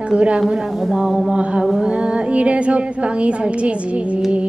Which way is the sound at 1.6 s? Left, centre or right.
Centre.